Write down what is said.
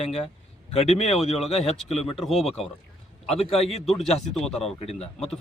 ಹೆಂಗೆ ಕಡಿಮೆ ಅವಧಿಯೊಳಗೆ ಹೆಚ್ಚು ಕಿಲೋಮೀಟರ್ ಹೋಗ್ಬೇಕು ಅವರು. ಅದಕ್ಕಾಗಿ ದುಡ್ಡು ಜಾಸ್ತಿ ತಗೋತಾರೆ ಅವ್ರ ಕಡೆಯಿಂದ ಮತ್ತು.